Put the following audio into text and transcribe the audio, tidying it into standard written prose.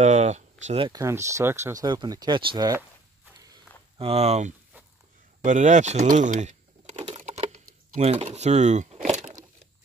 So that kind of sucks. I was hoping to catch that. But it absolutely went through.